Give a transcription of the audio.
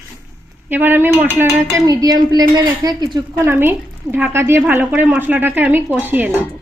এবার আমি মশলাটাকে মিডিয়াম ফ্লেমে রেখে কিছুক্ষণ আমি ঢাকা দিয়ে ভালো করে মশলাটাকে আমি কষিয়ে নেব।